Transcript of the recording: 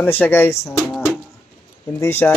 Ano siya guys, hindi siya.